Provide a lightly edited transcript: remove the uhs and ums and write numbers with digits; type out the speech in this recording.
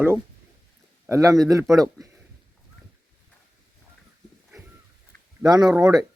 എല്ലാം ഇതിൽപ്പെടും. ഇതാണ് റോഡ്.